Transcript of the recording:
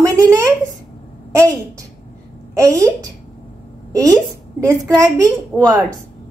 Many legs? 8. 8 is describing words.